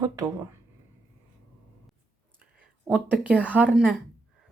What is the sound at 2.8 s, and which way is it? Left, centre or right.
Speech, centre.